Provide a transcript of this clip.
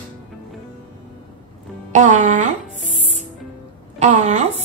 S, S.